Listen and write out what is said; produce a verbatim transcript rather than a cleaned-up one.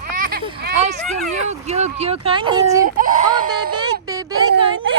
Aşkım yok yok yok anneciğim. O bebek bebek anne.